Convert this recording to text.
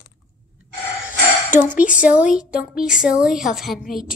Don't be silly, don't be silly, huffed Henry.